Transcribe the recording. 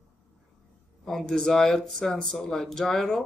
on desired sensor like gyro.